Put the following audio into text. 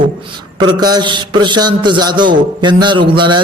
प्रकाश प्रशांत जाधव यांना रुग्णालयात.